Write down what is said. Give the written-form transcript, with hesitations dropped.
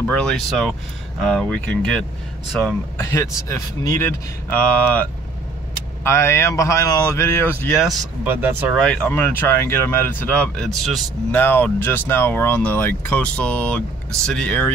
Burleigh, so we can get some hits if needed. I am behind on all the videos, yes, but that's all right. I'm gonna try and get them edited up. It's just now we're on the like coastal city area.